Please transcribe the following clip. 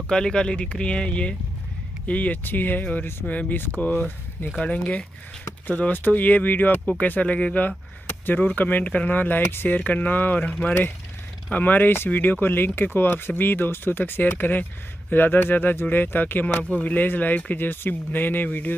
काली काली दिख रही हैं, ये यही अच्छी है और इसमें अभी इसको निकालेंगे। तो दोस्तों ये वीडियो आपको कैसा लगेगा ज़रूर कमेंट करना, लाइक शेयर करना और हमारे इस वीडियो को लिंक को आप सभी दोस्तों तक शेयर करें, ज़्यादा से ज़्यादा जुड़े ताकि हम आपको विलेज लाइफ के जैसी नए नए वीडियो।